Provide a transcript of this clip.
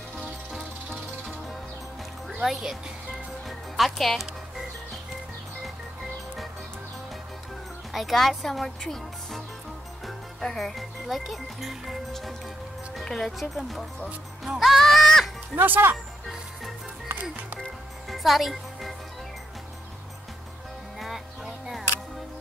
You like it? Okay. I got some more treats for her. You like it? Que lo chupe un poco. No. Ah! No, shut up. Sorry. Not right now.